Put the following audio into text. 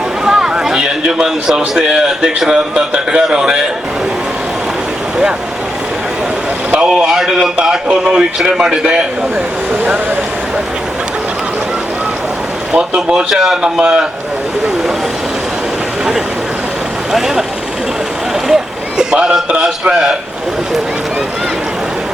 ಈ ಅಂಜುಮನ್ ಸಂಸ್ಥೆಯ ಅಧ್ಯಕ್ಷರಾದಂಥ ತಟ್ಗಾರ್ ಅವರೇ, ತಾವು ಆಡಿದಂತ ಆಟವನ್ನು ವೀಕ್ಷಣೆ ಮಾಡಿದೆ ಮತ್ತು ಬಹುಶಃ ನಮ್ಮ ಭಾರತ ರಾಷ್ಟ್ರ.